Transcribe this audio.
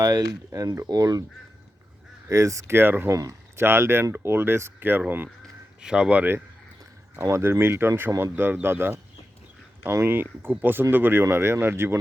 Child and old age care home, child and old age care home সাভারে। আমাদের Milton Samaddar দাদা, আমি খুব পছন্দ করি ওনারে, ওনার জীবন।